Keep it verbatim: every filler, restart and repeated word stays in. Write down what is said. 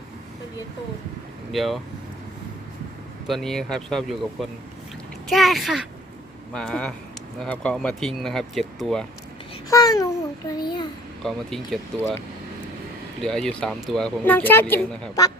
เดี๋ยว ตัวนี้ครับชอบอยู่กับคน ใช่ค่ะ หมานะครับเขาเอามาทิ้งนะครับเจ็ดตัว พ่อหนูห่วงตัวนี้อ่ะ เขาเอามาทิ้งเจ็ดตัว เหลืออยู่สามตัวผม น้อง เลยเก็บ ชอบกิน มาเลี้ยงนะครับ ปัก